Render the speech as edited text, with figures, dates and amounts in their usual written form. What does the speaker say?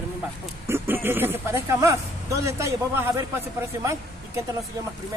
El que se parezca más. Dos detalles, vos vas a ver cuál se parece más y quién te lo enseñó más primero.